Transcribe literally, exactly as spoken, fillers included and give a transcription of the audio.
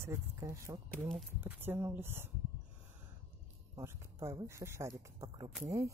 Светит, конечно, вот примулки подтянулись. Ножки повыше, шарики покрупнее.